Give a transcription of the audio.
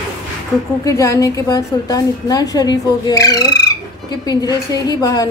कुकू के जाने के बाद सुल्तान इतना शरीफ हो गया है कि पिंजरे से ही बाहर।